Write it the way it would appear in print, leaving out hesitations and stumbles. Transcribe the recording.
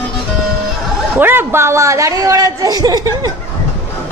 ওরে বাবা, দাঁড়িয়ে পড়েছে।